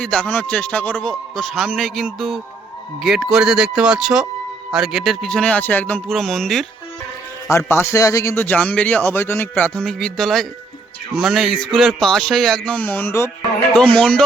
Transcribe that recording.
দেখানোর চেষ্টা করব। তো সামনেই কিন্তু গেট করেছে দেখতে পাচ্ছ, আর গেটের পিছনে আছে একদম পুরো মন্দির, আর পাশে আছে কিন্তু জামবেড়িয়া অবৈতনিক প্রাথমিক বিদ্যালয়, মানে স্কুলের পাশেই একদম মণ্ডপ। তো মণ্ডপ।